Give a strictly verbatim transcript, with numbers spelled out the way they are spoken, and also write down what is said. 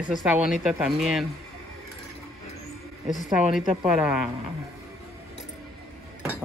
Esa está bonita también. Esa está bonita para...